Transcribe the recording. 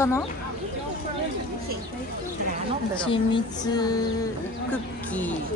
かな。蜂蜜クッキー。